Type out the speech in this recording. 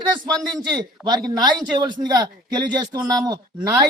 స్పందించి వారికి న్యాయం చేయవలసిందిగా తెలియజేస్తున్నాము.